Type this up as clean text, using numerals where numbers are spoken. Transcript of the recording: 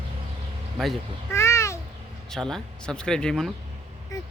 Bye చెప్పు. చాలా subscribe చేయమను.